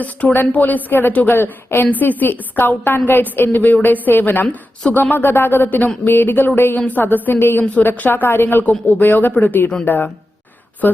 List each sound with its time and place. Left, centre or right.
0.0 s a woman's voice: left
1.9 s a woman's voice: left
4.9 s speech: left
5.1 s speech: left
6.7 s a woman's voice: left
7.0 s speech: left
7.8 s a woman's voice: left
8.1 s a woman's voice: left